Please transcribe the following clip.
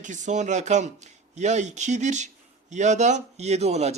Son rakam ya 2'dir ya da 7 olacak.